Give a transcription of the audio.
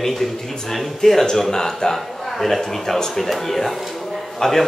L'utilizzo nell'intera giornata dell'attività ospedaliera. Abbiamo